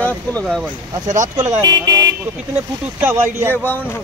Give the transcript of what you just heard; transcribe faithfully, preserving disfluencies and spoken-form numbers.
रात को लगाया भाई। अच्छा, रात को लगाया था। तो कितने फुट ऊंचा हुआ आइडिया? ये बावन।